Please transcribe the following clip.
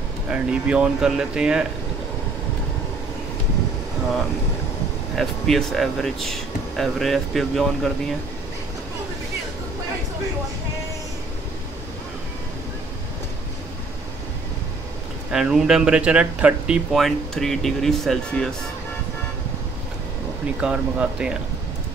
And ये भी on कर लेते हैं। हाँ, FPS average FPS भी ऑन कर दिए हैं। And room temperature है 30.3 डिग्री सेल्सियस। अपनी कार मंगाते हैं।